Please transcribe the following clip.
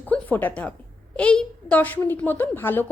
ফোটাতে হবে, এই 10 মিনিট মতন ভালো।